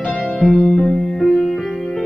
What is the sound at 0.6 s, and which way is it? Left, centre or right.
Music, left.